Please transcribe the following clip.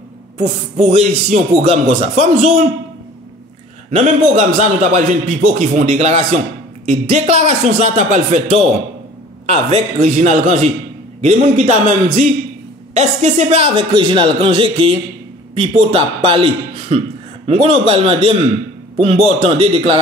Pou reyisi yon pwogram konsa. Fò m di w, nan menm pwogram sa nou ta pral jwenn Pipo ki fè yon deklarasyon. E deklarasyon sa ta pral fè tò avèk Reginald Cangé. Gen de moun ki ta menm di, èske se pa avèk Reginald Cangé ke Pipo ta pale? M konnen w pral mande m pou m ba w tande deklarasyon.